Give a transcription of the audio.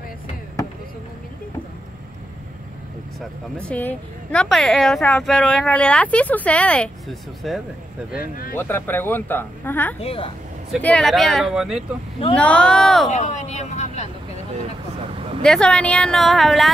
Veces los son humilditos. Exactamente. Sí. No, pero, o sea, pero en realidad sí sucede. Sí sucede, se ven. Otra pregunta. Ajá. ¿Se comerá Tira la piedra. lo bonito? No. Eso veníamos hablando, que de De eso veníamos hablando.